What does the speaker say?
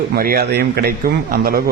மரியாதையும் கிடைக்கும். அந்த அளவுக்கு.